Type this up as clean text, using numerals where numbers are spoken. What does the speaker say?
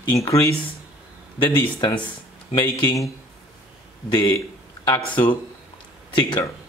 Increase the distance, making the axle thicker.